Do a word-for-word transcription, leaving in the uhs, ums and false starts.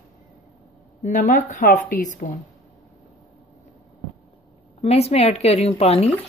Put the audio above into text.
नमक half tea spoon. मैं इसमें ऐड कर रही हूँ पानी।